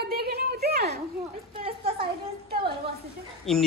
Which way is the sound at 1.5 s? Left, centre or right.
Centre.